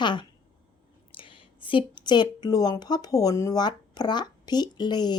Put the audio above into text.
ค่ะ 17หลวงพ่อผลวัดพระพิเล